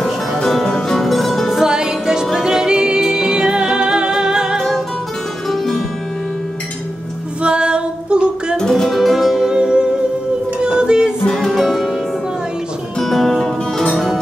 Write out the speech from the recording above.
Feitas pedraria, vão pelo caminho dizendo baixinho.